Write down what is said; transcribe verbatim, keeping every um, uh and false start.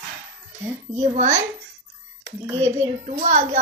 है? ये वन, ये फिर टू आ गया।